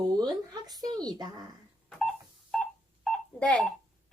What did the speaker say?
좋은 학생이다. 네.